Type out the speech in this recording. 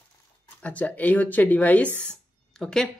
আচ্ছা, এই হচ্ছে ডিভাইস, ওকে।